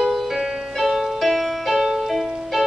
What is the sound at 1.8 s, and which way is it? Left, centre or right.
Music, centre.